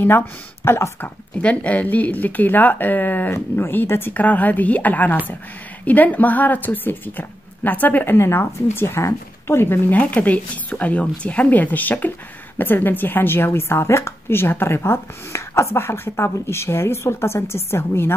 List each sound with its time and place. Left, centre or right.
0.7 s a woman's voice: left
1.4 s a woman's voice: centre; by 18.1 s left